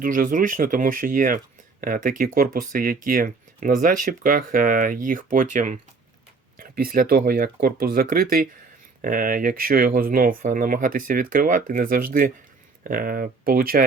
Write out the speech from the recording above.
Дуже зручно, тому що є такі корпуси, які на защіпках, їх потім, після того, як корпус закритий, якщо його знов намагатися відкривати, не завжди виходить.